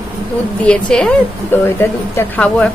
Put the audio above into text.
দুধ দিয়েছে, তো এটা দুধটা খাবো।